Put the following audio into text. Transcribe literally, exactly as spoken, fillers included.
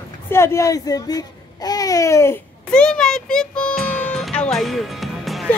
See, there is a big hey. See my people. How are you?